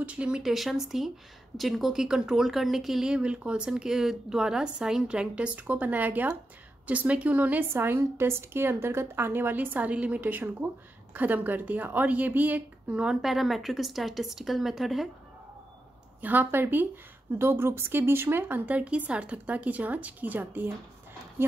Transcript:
कुछ लिमिटेशंस थी जिनको कि कंट्रोल करने के लिए विलकॉक्सन के द्वारा sign rank test को बनाया गया, जिसमें कि उन्होंने साइन टेस्ट के अंतर्गत आने वाली सारी लिमिटेशन को ख़त्म कर दिया। और ये भी एक non parametric statistical method है। यहाँ पर भी दो ग्रुप्स के बीच में अंतर की सार्थकता की जांच की जाती है।